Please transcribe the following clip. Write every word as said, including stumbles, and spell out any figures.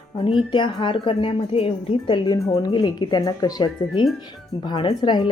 आणि त्या हार करण्यामध्ये एवढी तल्लीन होऊन गेली की त्यांना कशाचंही भानच राहिलं.